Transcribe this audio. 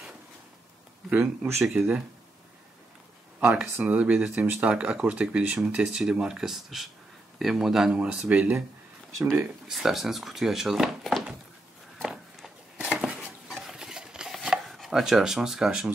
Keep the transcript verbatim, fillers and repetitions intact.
Ürün bu şekilde. Arkasında da belirtilmiş Dark Akortek bilişimin tescilli markasıdır diye model numarası belli. Şimdi isterseniz kutuyu açalım. Açar açmaz karşımıza